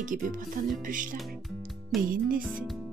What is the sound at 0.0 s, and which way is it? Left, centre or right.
Speech, right.